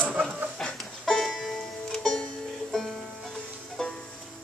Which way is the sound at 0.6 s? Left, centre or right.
Centre.